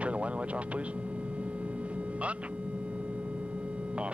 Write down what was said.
Turn the landing lights off, please. On. Off.